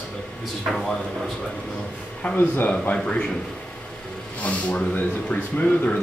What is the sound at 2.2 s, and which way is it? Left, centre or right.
Speech, left.